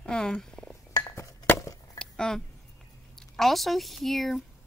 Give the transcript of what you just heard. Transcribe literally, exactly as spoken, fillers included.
Um, um, also here.